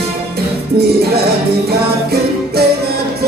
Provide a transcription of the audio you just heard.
니마 니마 그때가.